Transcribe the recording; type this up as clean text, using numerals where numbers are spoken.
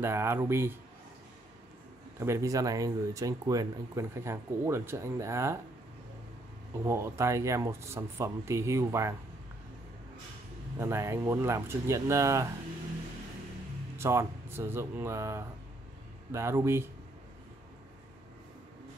Đá ruby. Đặc biệt video này anh gửi cho anh Quyền khách hàng cũ, lần trước anh đã ủng hộ tay game một sản phẩm tỳ hưu vàng. Lần này anh muốn làm một chiếc nhẫn tròn sử dụng đá ruby.